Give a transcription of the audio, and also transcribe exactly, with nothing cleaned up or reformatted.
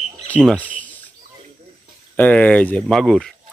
কি মাছ? এই যে মাগুর।